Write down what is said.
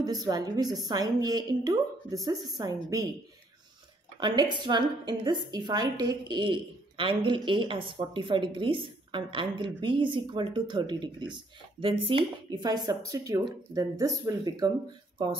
This value is sin A into this is sin B. And next one, in this, if I take A, angle A as 45 degrees and angle B is equal to 30 degrees, then see, if I substitute, then this will become cos.